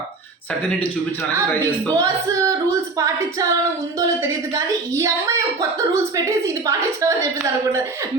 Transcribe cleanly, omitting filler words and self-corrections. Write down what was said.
Certainty చూపించడానికి try big చేస్తుంది. Boss rules పాటించాలని ఉందో లేదో తెలియదు కానీ ఈ అమ్మాయి కొత్త రూల్స్ పెట్టేసి ఇది పాటించాలని చెప్పేసి అనుకుంటారు.